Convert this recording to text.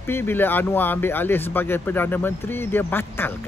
Tapi bila Anwar ambil alih sebagai Perdana Menteri, dia batalkan.